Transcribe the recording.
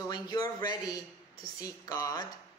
So when you're ready to seek God,